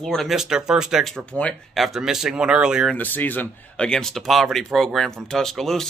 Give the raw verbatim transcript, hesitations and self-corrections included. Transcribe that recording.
Florida missed their first extra point after missing one earlier in the season against the poverty program from Tuscaloosa.